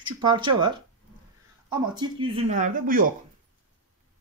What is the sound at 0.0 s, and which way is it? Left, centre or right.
Speech, centre.